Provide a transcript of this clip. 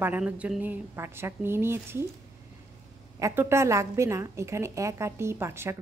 বানানোর জন্যে পাট শাক নিয়ে নিয়েছি। এতটা লাগবে না, এখানে এক আটি পাট শাক।